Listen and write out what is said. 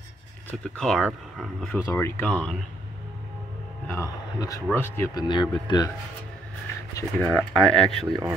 Took the carb. I don't know if it was already gone. Now, it looks rusty up in there, but check it out. I actually